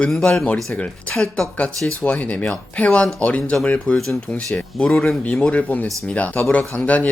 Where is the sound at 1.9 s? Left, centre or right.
Left.